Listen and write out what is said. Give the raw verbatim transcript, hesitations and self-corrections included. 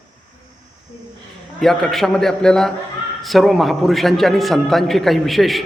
या कक्षामध्ये आपल्याला सर्व महापुरुषांचे आणि संतांचे काही विशेष.